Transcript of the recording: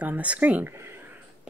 On the screen.